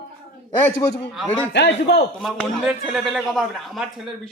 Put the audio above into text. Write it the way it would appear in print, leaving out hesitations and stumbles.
এই চুপ, চুপ, রেডি। এই চুপ। তোমার অন্যের ছেলে পেলে কবা হবে না, আমার ছেলের বিষয়।